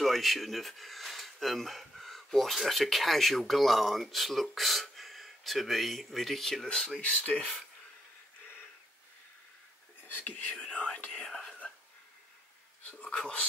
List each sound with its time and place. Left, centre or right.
0.0 s speech: centre
7.0 s speech: left
10.0 s speech: left
11.1 s whispering: centre
12.9 s a sound: centre
13.2 s speech: centre